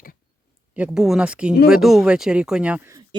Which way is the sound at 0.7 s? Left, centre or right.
Centre.